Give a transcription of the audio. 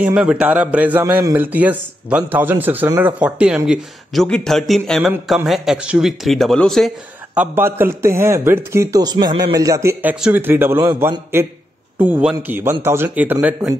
हमें Vitara Brezza में मिलती है 1640 mm की, जो कि 13 mm कम है XUV 300 से। अब बात करते हैं विड्थ की, तो उसमें हमें मिल जाती है XUV 300 में 1821 की, 1821।